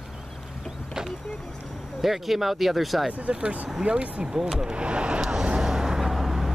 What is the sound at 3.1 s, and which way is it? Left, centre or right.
Speech, right.